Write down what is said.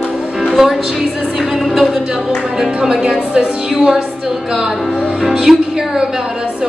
Lord Jesus, even though the devil might have come against us, you are still God. You care about us,